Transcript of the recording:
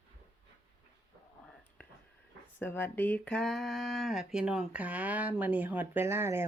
สวัสดีค่ะ พี่น้องค่ะ มื้อนี้ฮอดเวลาแล้ว